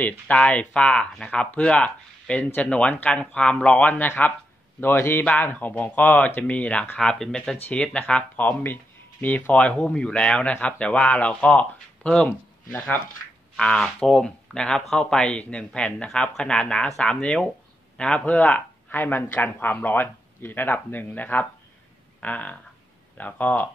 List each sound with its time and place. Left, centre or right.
0.3 s speech: centre
4.7 s a man's voice: left
7.0 s speech: centre